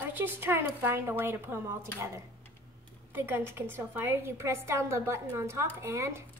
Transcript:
I was just trying to find a way to put them all together. The guns can still fire. You press down the button on top and